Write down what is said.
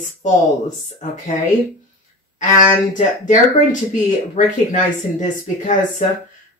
False, okay? And they're going to be recognizing this because